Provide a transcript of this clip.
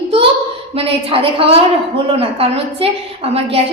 কিন্তু মানে ছাদে খাওয়ার হলো না, কারণ হচ্ছে আমার গ্যাসের।